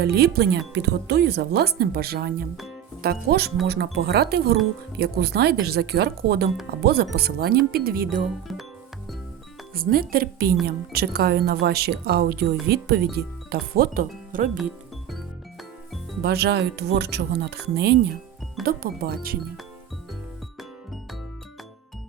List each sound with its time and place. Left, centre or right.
0.0 s speech: right
9.7 s speech: right
16.2 s speech: right
20.6 s music: centre